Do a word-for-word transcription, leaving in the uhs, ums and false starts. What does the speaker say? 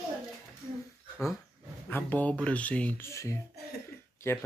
Hã? Abóbora, gente. Que é pra